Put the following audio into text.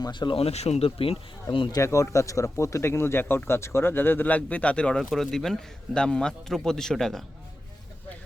মাশাআল্লাহ অনেক সুন্দর প্রিন্ট এবং জ্যাকআউট কাজ করা, প্রত্যেকটা কিন্তু জ্যাকআউট কাজ করা। যাদের লাগবে তাদের অর্ডার করে দিবেন। দাম মাত্র 2500 টাকা।